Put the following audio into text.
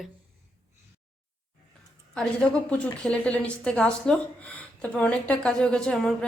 আর এই যে দেখো পুচু খেলে টেলে নিচ থেকে আসলো, তারপর অনেকটা কাজ হয়ে গেছে আমার। প্রায়।